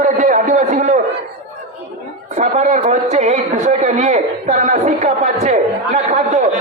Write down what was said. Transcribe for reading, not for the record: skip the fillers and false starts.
যে আদিবাসীগুলো সাফারার হচ্ছে, এই বিষয়টা নিয়ে তারা না শিক্ষা পাচ্ছে না খাদ্য।